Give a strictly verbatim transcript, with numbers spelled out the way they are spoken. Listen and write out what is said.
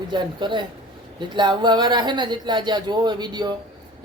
પૂજા કરે. જેટલા આવવા વાળા હે ને, જેટલા જ્યાં જોવે વિડીયો.